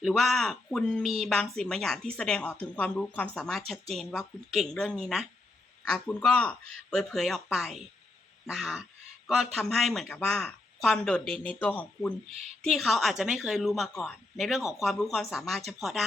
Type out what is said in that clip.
หรือว่าคุณมีบางสิ่งบางอย่างที่แสดงออกถึงความรู้ความสามารถชัดเจนว่าคุณเก่งเรื่องนี้นะ คุณก็เปิดเผยออกไป นะคะ ก็ทำให้เหมือนกับว่าความโดดเด่นในตัวของคุณ ที่เขาอาจจะไม่เคยรู้มาก่อน ในเรื่องของความรู้ความสามารถเฉพาะด้าน